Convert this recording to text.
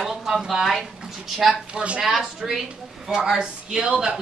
Will come by to check for mastery for our skill that we.